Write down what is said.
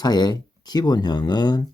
기본형은